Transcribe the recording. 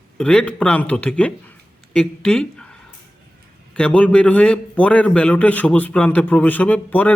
Red প্রান্ত থেকে একটি কেবল বের হয়ে পরের ব্যালটে সবুজ প্রান্তে প্রবেশ হবে। পরের।